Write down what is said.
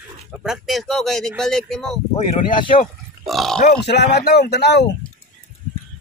Pa-practice ko kay nagbalik nimo. Oy, Ronnie Asyo. Nong, salamat nong, tanaw.